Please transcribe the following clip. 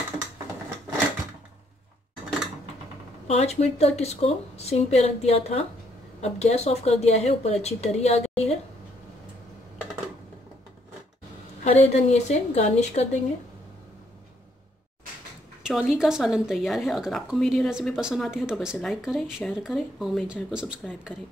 5 minute तक इसको SIM पे रख दिया था। अब गैस ऑफ कर दिया है। ऊपर अच्छी तरी आ गई है। हरे धनिए से गार्निश कर देंगे। चौली का सालन तैयार है। अगर आपको मेरी रेसिपी पसंद आती है तो बस लाइक करें, शेयर करें और मेरे चैनल को सब्सक्राइब करें।